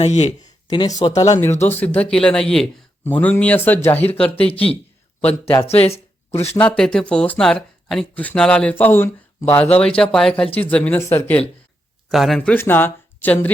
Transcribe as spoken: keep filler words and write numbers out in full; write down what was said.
नाहीये, तिने स्वतःला निर्दोष सिद्ध केलं नाहीये, म्हणून मी असं जाहीर करते की. पण त्याच वेळेस कृष्णा तेथे पोहोचणार आणि कृष्णाला आले पाहून बाळजाबाईच्या पायाखालची जमीनच सरकेल, कारण कृष्णा चंद्री.